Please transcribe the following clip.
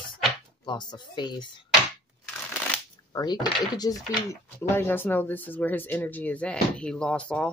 Loss of faith. Or it could just be letting us know this is where his energy is at. He lost all